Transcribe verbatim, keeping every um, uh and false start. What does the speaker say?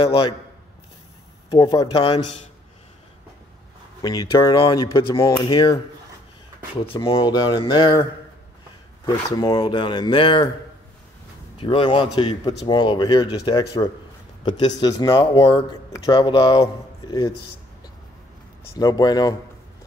Like four or five times. When you turn it on, you put some oil in here, put some oil down in there, put some oil down in there. If you really want to, you put some oil over here just extra. But this does not work. The travel dial, it's, it's no bueno.